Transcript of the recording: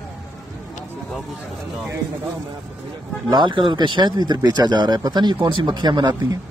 लाल colour का शहद भी इधर बेचा जा रहा है, पता नहीं ये कौन सी मक्खियां बनाती हैं।